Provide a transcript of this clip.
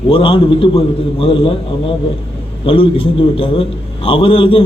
ஒரு ஆண்டு விட்டு போய்விட்டது. முதல்ல அவங்க கல்லூரிக்கு சென்று விட்டார்கள். அவர்களுக்கே.